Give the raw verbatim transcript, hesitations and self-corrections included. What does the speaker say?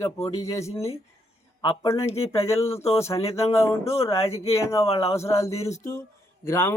పోటీ చేసింది. అప్పటి నుంచి ప్రజలతో సన్నిహితంగా ఉంటూ, రాజకీయంగా వాళ్ళ అవసరాలు తీరుస్తూ గ్రామం.